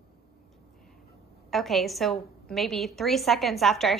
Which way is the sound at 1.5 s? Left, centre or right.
Centre.